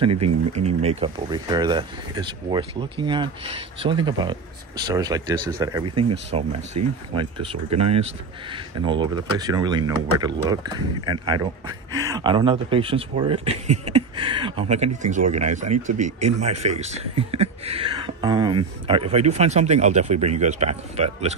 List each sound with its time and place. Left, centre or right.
0.2 s speech: centre